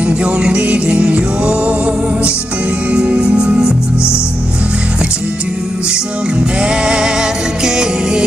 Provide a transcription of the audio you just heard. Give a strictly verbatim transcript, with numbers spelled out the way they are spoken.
You're needing your space to do some navigating.